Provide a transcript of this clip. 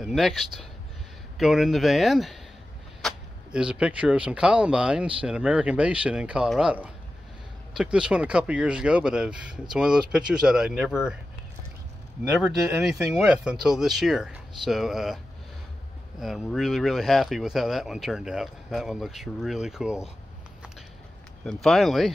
And next, going in the van, is a picture of some columbines in American Basin in Colorado. Took this one a couple years ago, but it's one of those pictures that I never did anything with until this year. So I'm really, really happy with how that one turned out. That one looks really cool. And finally,